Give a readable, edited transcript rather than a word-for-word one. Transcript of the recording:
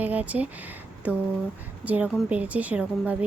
গেছে। তো যেরকম পেরেছি সেরকমভাবেই।